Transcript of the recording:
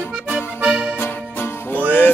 Por